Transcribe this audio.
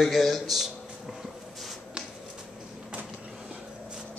Big heads.